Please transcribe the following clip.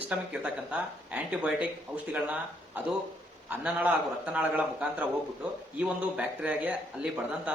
Systemic ಇರ್ತಕ್ಕಂಥ antibiotic ಔಷಧಿಗಳನ್ನ ಅದು ಅನ್ನನಾಳ ಹಾಗೂ ರಕ್ತನಾಳಗಳ ಮುಖಾಂತರ ಹೋಗ್ಬಿಟ್ಟು ಈ ಒಂದು ಬ್ಯಾಕ್ಟೀರಿಯಾಗೆ ಅಲ್ಲಿ ಬಡದಂತಹ.